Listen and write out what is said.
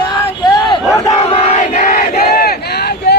आएंगे। मुर्दा माय न्याय दे। न्याय दे।